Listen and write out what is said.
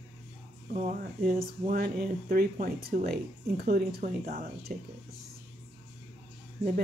Or is 1 in 3.28, including $20 tickets. They've been